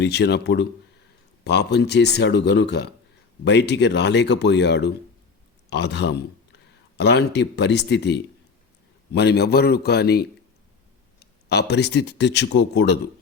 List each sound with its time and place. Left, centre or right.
0.0 s speech: left